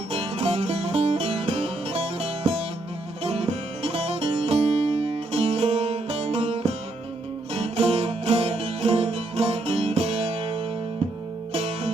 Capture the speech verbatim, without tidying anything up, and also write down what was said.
(no speech)